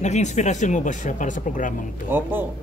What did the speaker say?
Naging inspirasyon mo ba siya para sa programang to? Opo.